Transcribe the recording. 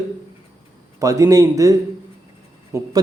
15.